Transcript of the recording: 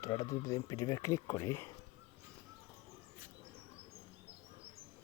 তো এটা যদি আমি পিডিএফে ক্লিক করি।